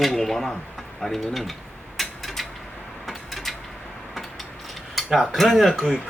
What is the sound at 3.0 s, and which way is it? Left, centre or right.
Mechanisms, centre.